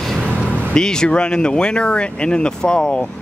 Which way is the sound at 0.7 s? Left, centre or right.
Centre.